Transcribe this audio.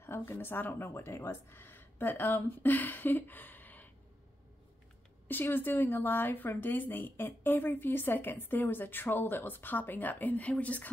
Oh goodness, I don't know what day it was. But she was doing a live from Disney, and every few seconds there was a troll that was popping up, and they were just